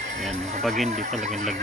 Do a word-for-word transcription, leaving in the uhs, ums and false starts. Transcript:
Yan, kapag hindi talagang.